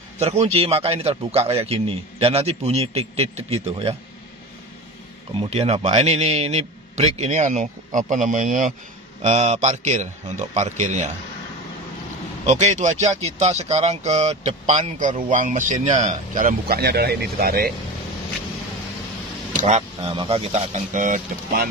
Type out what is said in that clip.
Terkunci maka ini terbuka kayak gini dan nanti bunyi tik tik tik gitu ya. Kemudian apa? Ini brake, ini anu apa namanya, parkir, untuk parkirnya. Oke, itu aja. Kita sekarang ke depan, ke ruang mesinnya. Cara bukanya adalah ini ditarik. Nah, maka kita akan ke depan.